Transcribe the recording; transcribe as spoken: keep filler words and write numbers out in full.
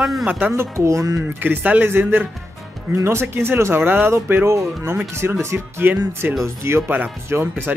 Matando con cristales de Ender. No sé quién se los habrá dado, pero no me quisieron decir quién se los dio para pues, yo empezar.